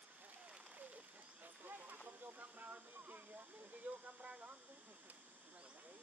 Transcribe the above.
កុំយកកាមេរ៉ាឲ្យមីគេគេយកកាមេរ៉ាក៏អត់។